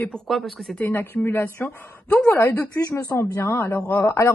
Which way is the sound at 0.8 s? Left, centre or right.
Left.